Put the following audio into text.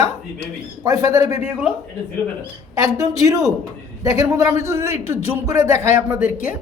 জি, baby. কয় ফেদারের baby এগুলো? এটা জিরো ফেদার। একদম জিরো। দেখেন বন্ধুরা, আমি যদি একটু জুম করে দেখাই আপনাদেরকে।